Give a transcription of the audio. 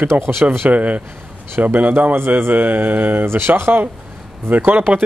פתאום חושב שהבן אדם הזה זה שחר, וכל הפרטים.